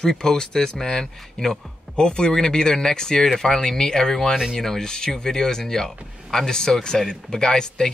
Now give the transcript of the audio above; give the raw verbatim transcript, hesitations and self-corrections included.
Repost this, man. You know, hopefully we're gonna be there next year to finally meet everyone and, you know, just shoot videos, and yo, I'm just so excited. But guys, thank you.